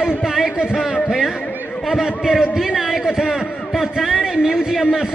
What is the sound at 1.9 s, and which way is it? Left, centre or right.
A man's voice, centre.